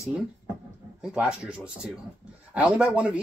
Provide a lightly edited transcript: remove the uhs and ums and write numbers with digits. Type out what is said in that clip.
I think last year's was too. I only buy one of each.